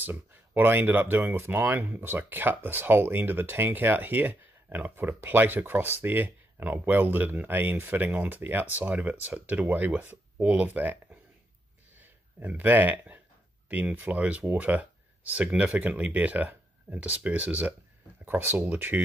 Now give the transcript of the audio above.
What I ended up doing with mine was I cut this whole end of the tank out here and I put a plate across there and I welded an AN fitting onto the outside of it, so it did away with all of that. And that then flows water significantly better and disperses it across all the tubes.